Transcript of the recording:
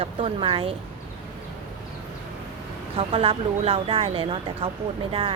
กับต้นไม้ เขาก็รับรู้เราได้แหละเนาะแต่เขาพูดไม่ได้